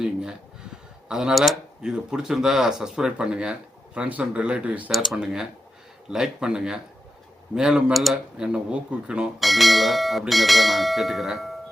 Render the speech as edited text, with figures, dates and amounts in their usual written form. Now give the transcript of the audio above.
அதனால் இது பிடிச்சிருந்தா சப்ஸ்கிரைப் பண்ணுங்கள், friends and relatives share பண்ணுங்கள், லைக் பண்ணுங்கள். மேலும் மேலே என்னை ஊக்குவிக்கணும் அப்படிங்கிறத நான் கேட்டுக்கிறேன்.